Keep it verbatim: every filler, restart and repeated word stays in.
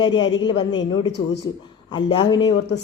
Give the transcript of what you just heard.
അരികിൽ വന്ന് എന്നോട് ചോദിച്ചു, അല്ലാഹുവിനെ ഓർത്ത്.